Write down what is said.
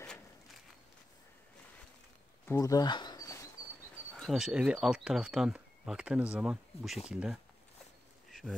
Burada arkadaşlar evi alt taraftan baktığınız zaman bu şekilde. Şöyle.